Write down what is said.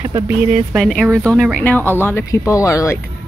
Type of bee it is, but in Arizona right now, a lot of people are like